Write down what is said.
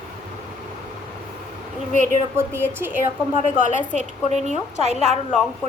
রেডের ওপর দিয়েছি। এরকমভাবে গলায় সেট করে নিও, চাইলে আরও লং করে।